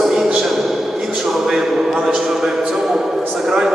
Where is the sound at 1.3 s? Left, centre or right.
Centre.